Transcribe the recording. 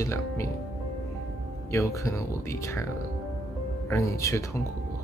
两面，也有可能我离开了，而你却痛苦的。